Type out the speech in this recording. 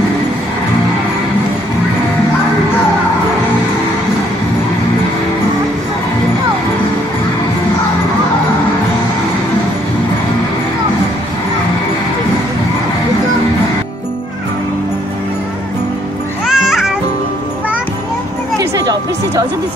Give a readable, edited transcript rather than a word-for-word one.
फिर से जाओ, फिर से जाओ, जल्दी से।